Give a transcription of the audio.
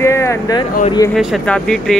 ये अंदर और ये है शताब्दी ट्रेन।